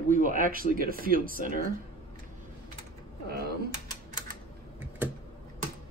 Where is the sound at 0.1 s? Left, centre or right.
Right.